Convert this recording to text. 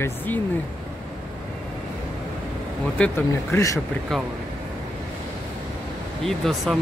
Магазины. Вот это меня крыша прикалывает. И до самого.